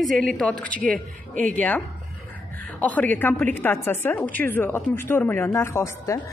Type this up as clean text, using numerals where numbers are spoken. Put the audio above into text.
150 ta ot kuchiga ega. Oxirgi komplektatsiyasi 364 million narx ostida.